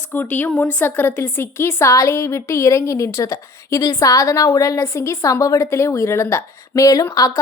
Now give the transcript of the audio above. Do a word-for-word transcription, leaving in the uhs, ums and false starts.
ஸ்கூட்டியும் முன் சக்கரத்தில் சிக்கி சாலையை விட்டு இறங்கி நின்றது. இதில் சாதனா உடல் நசுங்கி சம்பவ இடத்திலே உயிரிழந்தார். மேலும்.